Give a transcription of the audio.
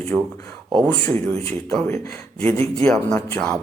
যোগ অবশ্যই রয়েছে। তবে যেদিক দিয়ে আপনার চাপ।